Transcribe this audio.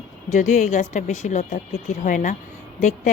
যদিও এই গাছটা বেশি লতাকৃতির হয় না, দেখতে।